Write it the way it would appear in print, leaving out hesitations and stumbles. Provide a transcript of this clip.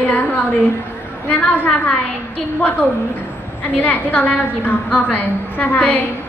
นะเราดี งั้นเอาชาไทยกินผสมอันนี้แหละที่ตอนแรกเราคิดเนาะ โอเค ชาไทย